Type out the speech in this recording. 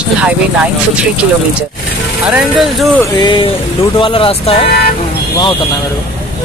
Highway 9 for 3 kilometers. अरे uncle, जो ये लूट वाला रास्ता है वहाँ उतरना है मेरे को।